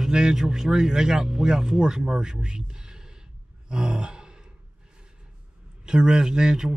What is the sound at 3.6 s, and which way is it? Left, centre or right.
Sigh, right.